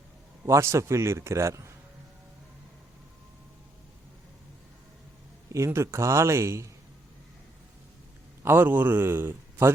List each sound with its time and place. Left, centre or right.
0.4 s a man's voice: right
5.5 s a man's voice: right
8.4 s a man's voice: right